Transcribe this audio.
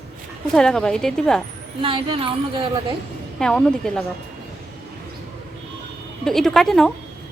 কোথায় লাগাবা? এটা দিবা? না, এটা না, অন্য জায়গায় লাগাই। হ্যাঁ, অন্যদিকে লাগাও। একটু একটু কাটে নাও।